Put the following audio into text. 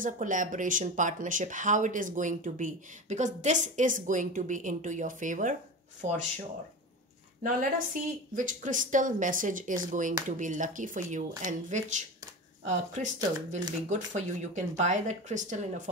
A collaboration, partnership, how it is going to be, because this is going to be into your favor for sure. Now let us see which crystal message is going to be lucky for you and which crystal will be good for you. You can buy that crystal in a